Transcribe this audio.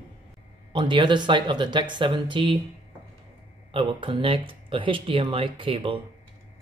On the other side of the DAC70, I will connect a HDMI cable.